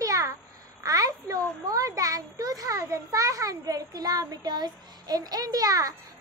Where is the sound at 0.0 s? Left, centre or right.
Right.